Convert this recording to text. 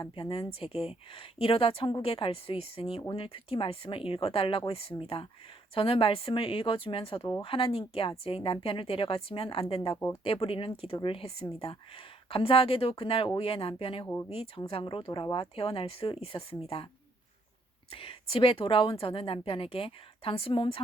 남편은 제게 이러다 천국에 갈 수 있으니 오늘 큐티 말씀을 읽어달라고 했습니다. 저는 말씀을 읽어주면서도 하나님께 아직 남편을 데려가시면 안 된다고 떼부리는 기도를 했습니다. 감사하게도 그날 오후에 남편의 호흡이 정상으로 돌아와 퇴원할 수 있었습니다. 집에 돌아온 저는 남편에게 당신 몸